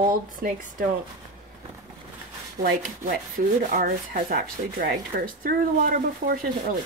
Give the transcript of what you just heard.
Old snakes don't like wet food. Ours has actually dragged hers through the water before. She doesn't really